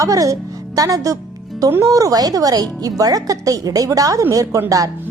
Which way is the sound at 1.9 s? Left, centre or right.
Right.